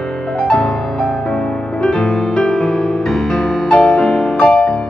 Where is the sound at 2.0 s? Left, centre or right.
Left.